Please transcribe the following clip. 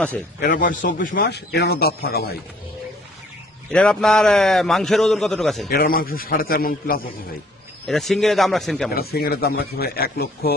আছে? এটার বয়স 24 মাস, এটারও দাঁত ফাঁকা ভাই। এটার আপনার মাংসের ওজন কতটুকু আছে? এটার মাংস 4.5 মণ প্লাস আছে ভাই। এটা সিঙ্গেলের দাম রাখছেন কেমন? এটা সিঙ্গেলের দাম রাখছে ভাই 1 লক্ষ।